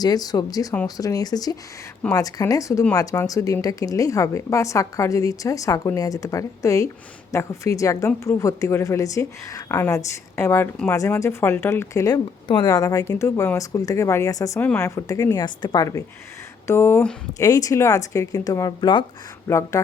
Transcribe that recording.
সবজি সমস্তটা নিয়ে এসেছি। মাঝখানে শুধু মাছ মাংস ডিমটা কিনলেই হবে, বা শাক খাওয়ার যদি ইচ্ছা হয় শাকও নেওয়া যেতে পারে। তো এই দেখো ফ্রিজে একদম পুরো ভর্তি করে ফেলেছি আনাজ। এবার মাঝে মাঝে ফল টল খেলে তোমাদের দাদাভাই কিন্তু স্কুল থেকে বাড়ি আসার সময় মায়াপুর থেকে নিয়ে আসতে পারবে। তো এই ছিল আজকের কিন্তু আমার ব্লগটা।